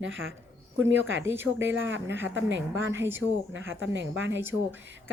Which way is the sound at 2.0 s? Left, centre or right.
Centre.